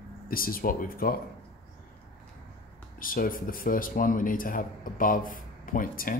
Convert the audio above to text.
This is what we've got. So for the first one, we need to have above 0.10.